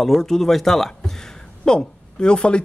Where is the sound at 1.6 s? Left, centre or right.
Centre.